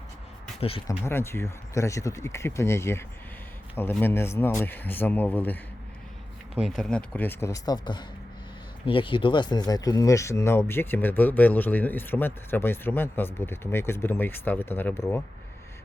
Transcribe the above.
Пишуть нам гарантію. До речі, тут і кріплення є, але ми не знали, замовили по інтернету, кур'єрська доставка. Ну, як їх довести, не знаю. Тут ми ж на об'єкті, ми виложили інструмент, треба інструмент у нас буде, то ми якось будемо їх ставити на ребро.